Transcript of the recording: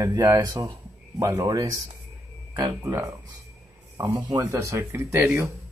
Ya esos valores calculados. Vamos con el tercer criterio.